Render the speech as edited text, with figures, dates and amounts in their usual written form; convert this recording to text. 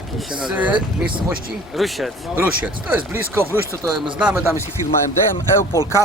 Z miejscowości? Rusiec. Rusiec. To jest blisko, w Ruścu to my znamy, tam jest i firma MDM, Eupol,